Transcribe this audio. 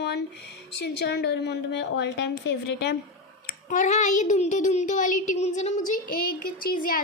Shinchan Doraemon तो मेरे all time favourite है। और हाँ, ये धुमते धुमते वाली ट्यून से ना मुझे एक चीज़ याद।